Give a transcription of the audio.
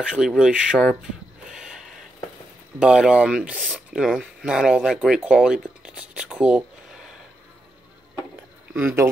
Actually really sharp, but it's, you know, not all that great quality, but it's cool. I'm building.